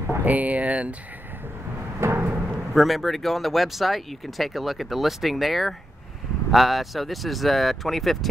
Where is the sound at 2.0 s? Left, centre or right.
Right.